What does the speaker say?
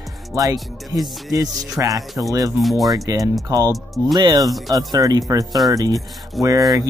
Like his diss track to Liv Morgan called Live a 30 for 30, where he